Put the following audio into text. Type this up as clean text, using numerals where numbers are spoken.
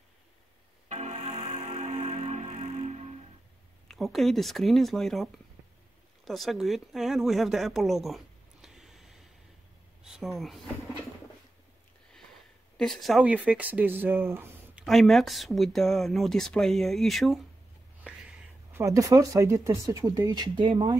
Okay, the screen is light up. That's a good. And we have the Apple logo. So this is how you fix this iMacs with the no display issue. For the first, I did test it with the HDMI.